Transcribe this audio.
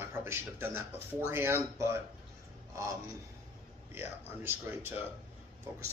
I probably should have done that beforehand, but yeah, I'm just going to focus.